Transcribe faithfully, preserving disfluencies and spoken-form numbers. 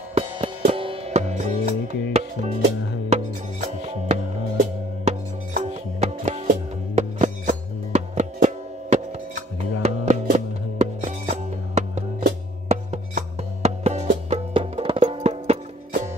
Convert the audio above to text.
Hare Krishna, Hare Krishna, Krishna Krishna, Hare Hare, Hare Rama, Hare Rama, Rama Rama.